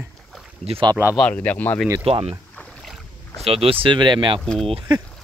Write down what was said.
De fapt la vară, de acum a venit toamnă. S-a dus vremea cu.